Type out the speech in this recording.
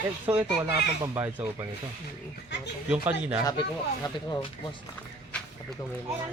Eh, so ito, wala ka pang pambayad sa upa nito. Yung kanina, Sabi ko, boss, sabi ko may mga